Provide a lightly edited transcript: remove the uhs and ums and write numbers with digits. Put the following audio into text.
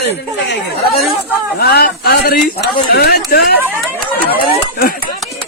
তাড়াতাড়ি। হ্যাঁ, তাড়াতাড়ি।